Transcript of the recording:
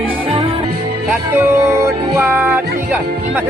Satu, dua, tiga.